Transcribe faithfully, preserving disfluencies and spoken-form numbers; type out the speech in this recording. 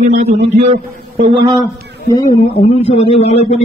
माझ हुनुहुन्थ्यो र उहाँ यहीँ हुनुहुन्छ भने उहाँलाई पनि।